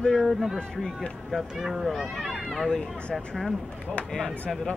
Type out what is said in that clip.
There, number 3 got there, Marley Satran, and send it up.